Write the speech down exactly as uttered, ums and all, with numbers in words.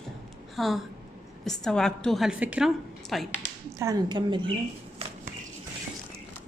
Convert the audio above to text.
ها، استوعبتوها الفكرة؟ طيب، تعالوا نكمل هنا.